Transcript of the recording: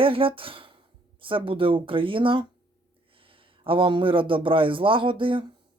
Перегляд. Все буде Україна. А вам мира, добра і злагоди.